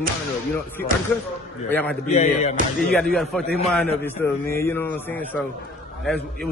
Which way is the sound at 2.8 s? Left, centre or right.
Centre.